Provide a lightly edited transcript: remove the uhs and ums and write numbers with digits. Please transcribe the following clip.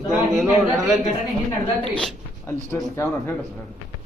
ಏನೋ ನಡೆದೈತಿ. ಅಲ್ಲಿ state camera ಹೇಳ್ರಿ ಸರ್, ಹೇಳ್ರಿ.